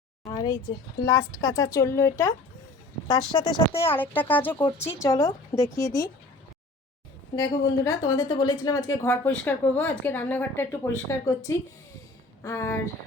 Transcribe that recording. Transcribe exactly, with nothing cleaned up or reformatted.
আর এই যে লাস্ট কাঁচা চললো এটা, তার সাথে সাথে আরেকটা কাজও করছি, চলো দেখিয়ে দিই। দেখো বন্ধুরা, তোমাদের তো বলেছিলাম আজকে ঘর পরিষ্কার করব, আজকে রান্নাঘরটা একটু পরিষ্কার করছি। আর।